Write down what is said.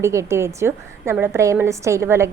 കെട്ടി വെച്ചു. നമ്മുടെ പ്രേമലു സ്റ്റൈൽ പോലെ.